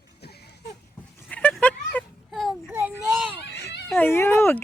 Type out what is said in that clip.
Ayun.